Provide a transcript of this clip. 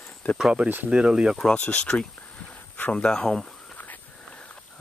The property is literally across the street from that home.